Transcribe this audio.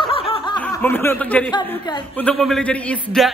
Memilih untuk jadi Bukan. Untuk memilih jadi Isda.